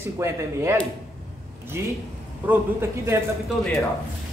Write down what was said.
50 ml de produto aqui dentro da bitoneira, ó.